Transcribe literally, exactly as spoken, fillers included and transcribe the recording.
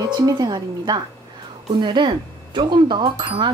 취미생활입니다. 오늘은 조금 더 강하게